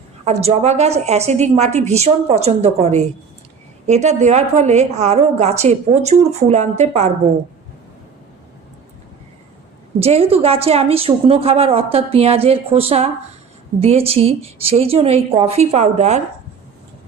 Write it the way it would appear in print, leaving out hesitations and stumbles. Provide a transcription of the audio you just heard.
আর জবা গাছ অ্যাসিডিক মাটি ভীষণ পছন্দ করে। এটা দেওয়ার ফলে আরও গাছে প্রচুর ফুল আনতে পারবো। যেহেতু গাছে আমি শুকনো খাবার অর্থাৎ পেঁয়াজের খোসা দিয়েছি, সেই জন্য এই কফি পাউডার।